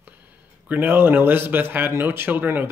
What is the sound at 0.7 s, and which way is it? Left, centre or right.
Speech, right.